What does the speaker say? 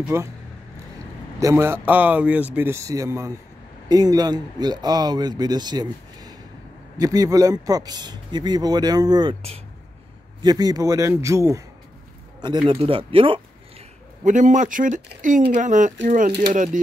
People, dem will always be the same, man. England will always be the same. Give people dem props. Give people weh dem worth. Give people weh dem due. And dem nuh do that. You know, with the match with England and Iran the other day,